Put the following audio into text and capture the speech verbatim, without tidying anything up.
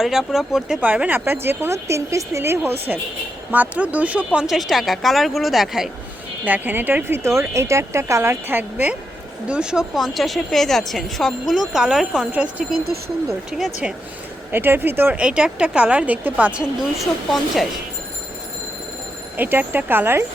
আপুরা পড়তে পারবেন। আপনারা যে কোনো তিন পিস নিলেই হোলসেল, মাত্র দুশো পঞ্চাশ টাকা। কালারগুলো দেখাই, দেখেন এটার ভিতর এটা একটা কালার থাকবে, দুশো পঞ্চাশে পেয়ে যাচ্ছেন। সবগুলো কালার কন্ট্রাস্টই কিন্তু সুন্দর, ঠিক আছে? এটার ভিতর এটা একটা কালার দেখতে পাচ্ছেন, দুশো পঞ্চাশ। এটা একটা কালার।